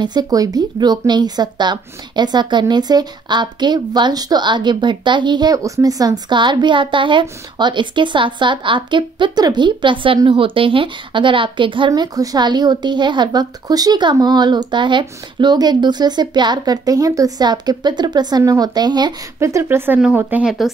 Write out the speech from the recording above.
से कोई भी रोक नहीं सकता। ऐसा करने से आपके वंश तो आगे बढ़ता ही है, उसमें संस्कार भी आता है और इसके साथ साथ आपके पितृ भी प्रसन्न होते हैं। अगर आपके घर में खुशहाली होती है, हर वक्त खुशी का माहौल होता है, लोग एक दूसरे से प्यार करते हैं, तो इससे आपके पितृ प्रसन्न होते हैं। पितृ प्रसन्न होते हैं तो।